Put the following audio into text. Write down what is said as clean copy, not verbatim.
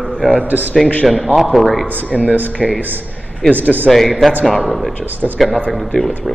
distinction operates in this case is to say that's not religious. That's got nothing to do with